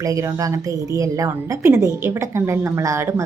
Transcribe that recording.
Play ഗ്രൗണ്ടോ അങ്ങനത്തെ area എല്ലാം ഉണ്ട്. പിന്നെ ദേ എവിടെ കണ്ടാലും നമ്മൾ ആടും.